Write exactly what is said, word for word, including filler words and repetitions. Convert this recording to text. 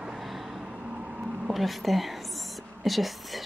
All of this is just